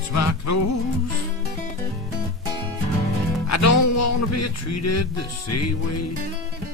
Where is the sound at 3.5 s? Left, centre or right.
Left.